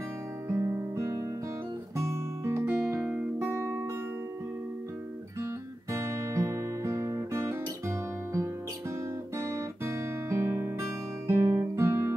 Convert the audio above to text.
(no speech)